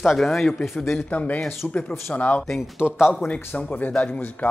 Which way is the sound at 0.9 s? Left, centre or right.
Left.